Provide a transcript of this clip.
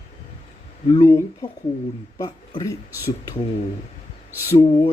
หลวงพ่อคูณปริสุทโธ สว